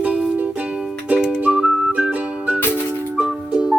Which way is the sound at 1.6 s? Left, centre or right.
Centre.